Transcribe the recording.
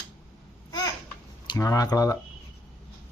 ನಾನು ಹಾಕೊಳ್ಳಲ್ಲ.